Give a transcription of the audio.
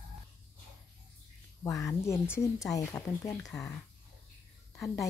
หวานเย็นชื่นใจค่ะเพื่อนๆค่ะ ท่านใด